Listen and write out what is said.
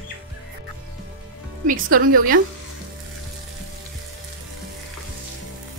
Mix करून घेऊया.